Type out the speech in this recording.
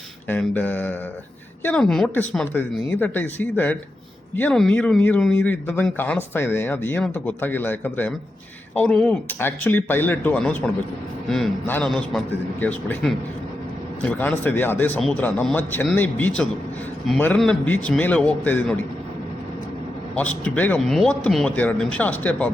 And ಏನೋ notice ಮಾಡ್ತಾ ಇದ್ದೀನಿ that I see that ಏನೋ ನೀರು ನೀರು ನೀರು ಇದ್ದಂಗೆ ಕಾಣಿಸ್ತಾ ಇದೆ. ಅದು ಏನಂತ ಗೊತ್ತಾಗಿಲ್ಲ. ಯಾಕಂದರೆ ಅವರು ಆ್ಯಕ್ಚುಲಿ ಪೈಲಟು ಅನೌನ್ಸ್ ಮಾಡಬೇಕು. ನಾನು ಅನೌನ್ಸ್ ಮಾಡ್ತಿದ್ದೀನಿ, ಕೇಳಿಸ್ಕೊಳ್ಳಿ. ಇವಾಗ ಕಾಣಿಸ್ತಾ ಇದೆಯಾ? ಅದೇ ಸಮುದ್ರ, ನಮ್ಮ ಚೆನ್ನೈ ಬೀಚ್ ಅದು. ಮರೀನಾ ಬೀಚ್ ಮೇಲೆ ಹೋಗ್ತಾ ಇದೆ ನೋಡಿ. ಅಷ್ಟು ಬೇಗ 30-32 ನಿಮಿಷ ಅಷ್ಟೇ.